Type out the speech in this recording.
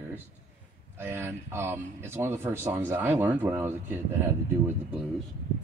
And it's one of the first songs that I learned when I was a kid that had to do with the blues.